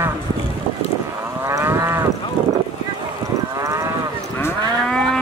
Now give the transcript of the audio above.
(no speech)